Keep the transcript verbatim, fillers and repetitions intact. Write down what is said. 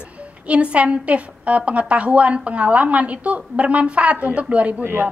Insentif eh, pengetahuan, pengalaman itu bermanfaat Iya. untuk dua ribu dua puluh empat.